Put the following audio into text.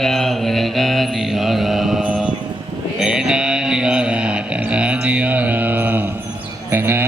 vedanānirodho, vedanānirodhā taṇhānirodho, taṇhā